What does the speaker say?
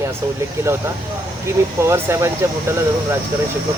असा उल्लेख केला होता की मी पवार साहेबांच्या बोटाला धरून राजकारण शिकलो.